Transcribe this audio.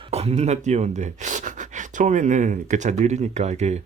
겁나 뛰어오는데 처음에는 그 차 느리니까 이게.